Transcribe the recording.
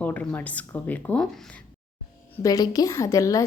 Powder ಮಾಡಿಸ್ಕೋಬೇಕು. ಬೆಳಗ್ಗೆ ಅದೆಲ್ಲ.